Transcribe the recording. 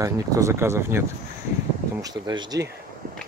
Никто заказов нет, потому что дожди.